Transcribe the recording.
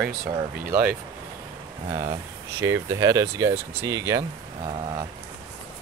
RV Life. Shaved the head, as you guys can see again.